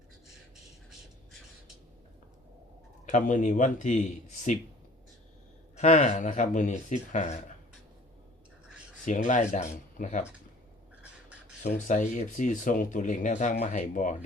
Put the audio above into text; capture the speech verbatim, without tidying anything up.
ครับมื้อนี้วันที่สิบ ห้านะครับมื้อนี้สิบห้า เสียงไล่ดังนะครับ สงสัย FC ส่งตัวเลขแนวทางมาให้บ่